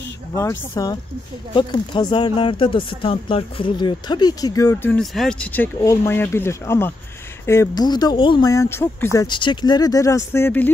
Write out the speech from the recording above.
Varsa bakın pazarlarda da standlar kuruluyor. Tabii ki gördüğünüz her çiçek olmayabilir ama burada olmayan çok güzel çiçeklere de rastlayabiliyorsunuz.